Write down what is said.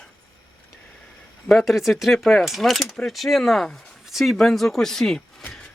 B33PS. Значить, причина в цій бензокосі.